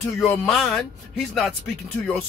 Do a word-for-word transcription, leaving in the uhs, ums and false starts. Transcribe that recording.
To your mind. He's not speaking to your